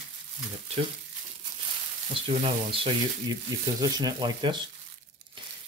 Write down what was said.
You got two. Let's do another one. So you position it like this.